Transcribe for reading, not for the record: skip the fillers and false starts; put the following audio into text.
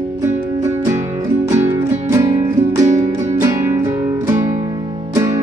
(no speech)